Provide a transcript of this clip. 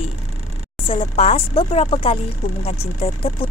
Selepas beberapa kali hubungan cinta terputus.